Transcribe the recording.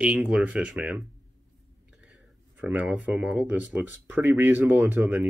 Anglerfish Man. For Malifaux model, this looks pretty reasonable until then